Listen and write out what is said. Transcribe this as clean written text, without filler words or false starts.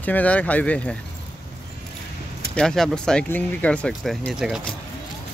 पीछे में direct highway है, यहाँ से आप लोग साइकिलिंग भी कर सकते हैं ये जगह पे।